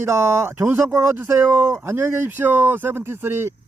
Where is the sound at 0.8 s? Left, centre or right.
Right.